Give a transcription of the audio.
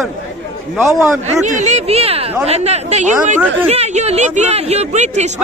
Now I'm British. And you live here. No, and that you were, yeah, you live here. You're British.